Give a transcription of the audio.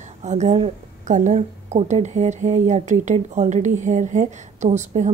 अगर colour coated hair है या treated already hair है तो उस पर हम।